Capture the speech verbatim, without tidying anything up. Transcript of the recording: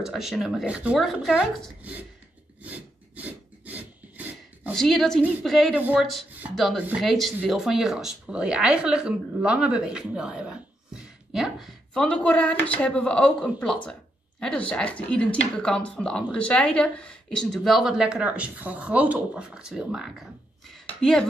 Als je hem rechtdoor gebruikt, dan zie je dat hij niet breder wordt dan het breedste deel van je rasp. Hoewel je eigenlijk een lange beweging wil hebben. Ja? Van de Corradi's hebben we ook een platte. Dat is eigenlijk de identieke kant van de andere zijde. Is natuurlijk wel wat lekkerder als je vooral grote oppervlakte wil maken. Die hebben